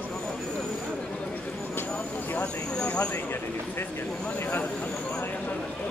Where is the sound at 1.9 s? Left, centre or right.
Left.